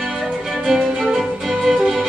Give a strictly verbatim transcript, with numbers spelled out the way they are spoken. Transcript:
(no speech)